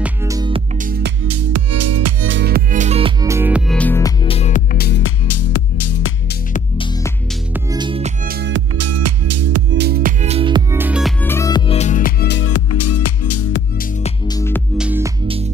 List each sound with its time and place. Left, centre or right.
0.0 s music: centre
0.8 s music: right
1.2 s music: right
2.3 s music: right; by 5.1 s left
5.2 s music: left
7.5 s music: centre
8.3 s music: right
8.7 s music: right
9.7 s music: right; by 13.6 s left
14.0 s music: centre
14.8 s music: centre